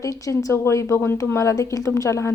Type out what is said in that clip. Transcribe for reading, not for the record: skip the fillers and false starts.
चिंचगोळी बघून तुम्हाला देखील तुमच्या लहान.